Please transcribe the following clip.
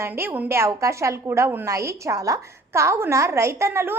ఉండే అవకాశాలు కూడా ఉన్నాయి చాలా. కావున రైతన్నలు.